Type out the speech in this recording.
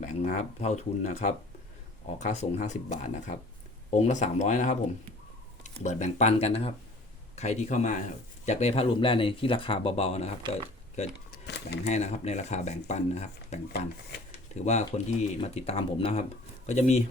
แบ่งนะครับเท่าทุนนะครับ ออกค่าส่ง 50 บาทนะครับ องค์ละ 300 นะครับผม เปิดแบ่งปันกันนะครับ ใครที่เข้ามาครับอยากได้พระรวมแร่ในที่ราคาเบาๆนะครับ ก็ แบ่งให้นะครับ ในราคาแบ่งปันนะครับ แบ่งปัน ถือว่าคนที่มาติดตามผมนะครับ ก็จะมี